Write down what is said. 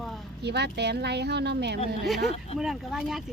ที่ว่าแตนไล่เฮาเนาะแม่มื้อนั้นเนาะ มื้อนั้นก็ว่าญาติ